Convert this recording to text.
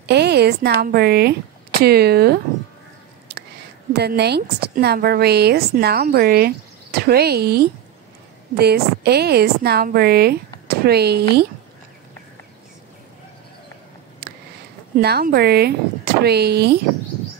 Is number 2. The next number is number 3. This is number 3. Number 3.